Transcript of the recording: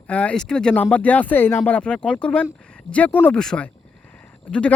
স্ক্রিনে যে নাম্বার দেওয়া আছে এই নাম্বার আপনারা কল করবেন যে কোনো বিষয়। যদি।